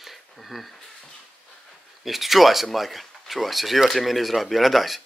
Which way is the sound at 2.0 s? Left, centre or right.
Centre.